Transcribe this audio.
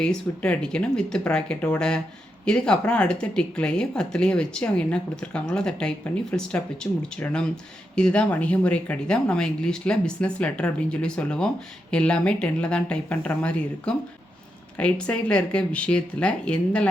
Space விட்டு அடிக்கணும் with ப்ராக்கெட்டோட. இதுக்கப்புறம் அடுத்த டிக்லேயே 10லேயே வச்சு அவங்க என்ன கொடுத்துருக்காங்களோ அதை டைப் பண்ணி ஃபுல் ஸ்டாப் வச்சு முடிச்சிடணும். இதுதான் வணிகமுறை கடிதம். நம்ம இங்கிலீஷில் பிஸ்னஸ் லெட்டர் அப்படின்னு சொல்லி சொல்லுவோம். எல்லாமே 10ல் தான் டைப் பண்ணுற மாதிரி இருக்கும். ரைட் சைடில் இருக்க விஷயத்தில் எந்த